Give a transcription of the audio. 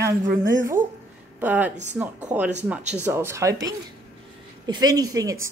Removal, but it's not quite as much as I was hoping. If anything, it's